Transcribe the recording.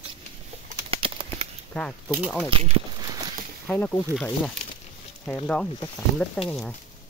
Khá cũng ổ này cũng thấy nó cũng phì phì nha. Theo em đoán thì chắc tầm lít đó cả nhà.